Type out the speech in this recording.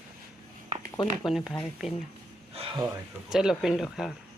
કોને કોને ભાવે પેંડો? ચલો પેંડો ખાવા.